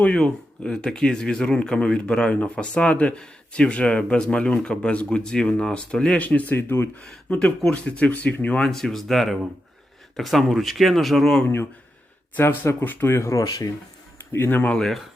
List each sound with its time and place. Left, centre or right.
0.6 s speech: centre; by 6.7 s left
7.3 s speech: left
8.6 s speech: centre
11.4 s speech: left
12.8 s speech: left
14.3 s speech: left